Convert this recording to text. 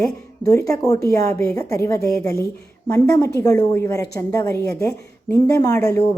ದುರಿತಕೋಟಿಯ ಬೇಗ ತರಿವದೇದಲಿ. ಮಂದಮತಿಗಳು ಇವರ ಚಂದವರಿಯದೆ ನಿಂದೆ ಮಾಡಲು.